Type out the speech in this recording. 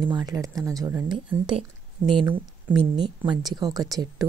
మాట్లాడుతున్నానో చూడండి. అంతే, నేను మిన్ని మంచిగా ఒక చెట్టు.